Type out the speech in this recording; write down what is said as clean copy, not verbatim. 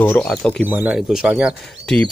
Jorok atau gimana itu. Soalnya di